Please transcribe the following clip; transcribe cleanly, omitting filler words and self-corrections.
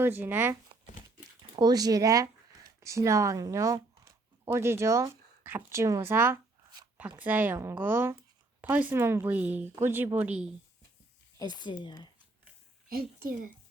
진해, 꼬시래, 진화왕료, 꼬지조, 갑주무사, 박사의 연구, 퍼스몽 V, 꼬지보리, S. S.